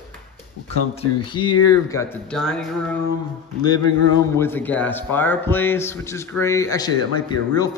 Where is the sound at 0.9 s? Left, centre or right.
Centre.